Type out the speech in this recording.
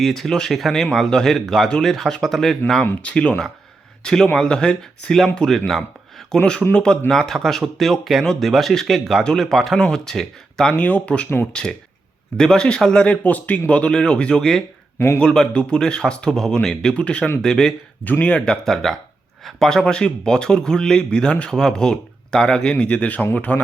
দিয়েছিল, সেখানে মালদহের গাজলের হাসপাতালের নাম ছিল না, ছিল মালদহের সিলামপুরের নাম। কোনো শূন্যপদ না থাকা সত্ত্বেও কেন দেবাশিসকে গাজোলে পাঠানো হচ্ছে তা নিয়েও প্রশ্ন উঠছে। দেবাশিস হালদারের পোস্টিং বদলের অভিযোগে মঙ্গলবার দুপুরে স্বাস্থ্য ভবনে ডেপুটেশন দেবে জুনিয়র ডাক্তাররা। পাশাপাশি বছর ঘুরলেই বিধানসভা ভোট, তার আগে নিজেদের সংগঠন।